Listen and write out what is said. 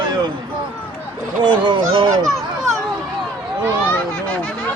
Ho, ho, ho. Ho, ho, ho.